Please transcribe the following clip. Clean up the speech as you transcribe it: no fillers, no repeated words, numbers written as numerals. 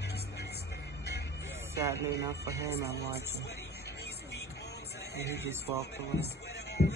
Sadly enough for him, I'm watching. And he just walked away.